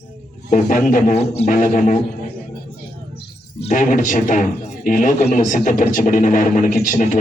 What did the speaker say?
ఓ బంధము, బలగము దేవుడి చేత ఈ లోకంలో సిద్ధపరచబడిన వారు మనకిచ్చినటువంటి.